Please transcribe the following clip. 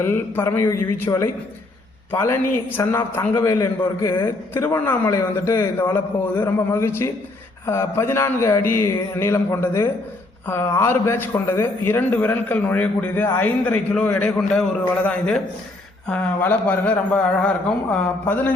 பரமயோகி வீச்சு வலை Palani son of Thangavel என்பவருக்கு திருவண்ணாமலை வந்துட்டு இந்த வலை போகுது. ரொம்ப மகிழ்ச்சி. 14 அடி நீளம் கொண்டது, 6 பேட்ச் கொண்டது, 2 விரல்கள் நுழையக்கூடியது, 5.5 கிலோ எடை கொண்ட ஒரு வலை தான் இது. வலை பாருங்கள், ரொம்ப அழகாக இருக்கும். 15.